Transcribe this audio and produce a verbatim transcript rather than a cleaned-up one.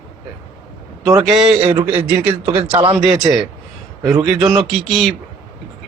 তোকে জিনকে তোকে চালান দিয়েছে, রুগীর জন্য কি কি?